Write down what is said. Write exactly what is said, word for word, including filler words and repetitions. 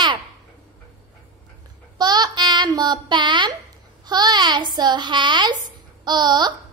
P A M Pam, H S has a.